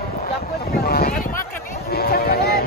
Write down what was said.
Makan.